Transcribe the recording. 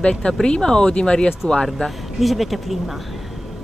Elisabetta I o di Maria Stuarda? Elisabetta I.